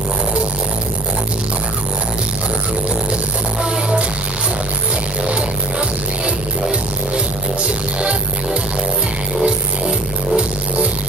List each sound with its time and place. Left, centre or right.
9.4 s music: right